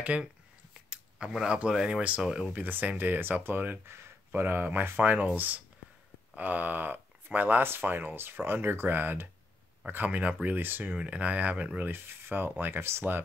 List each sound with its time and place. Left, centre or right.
0.0 s speech: right
1.1 s speech: centre
2.5 s speech: right
7.6 s speech: right
11.0 s speech: right
11.9 s speech: right